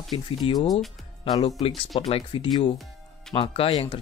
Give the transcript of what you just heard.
Pin video, lalu klik spotlight video. Maka yang